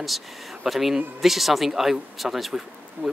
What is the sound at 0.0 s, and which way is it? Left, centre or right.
Speech, centre.